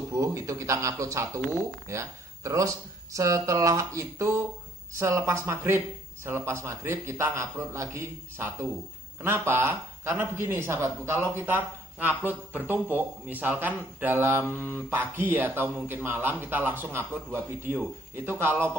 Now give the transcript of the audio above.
Subuh itu kita ngupload satu ya. Terus setelah itu selepas maghrib kita ngupload lagi satu. Kenapa? Karena begini sahabatku, kalau kita ngupload bertumpuk, misalkan dalam pagi ya, atau mungkin malam kita langsung ngupload dua video, itu kalau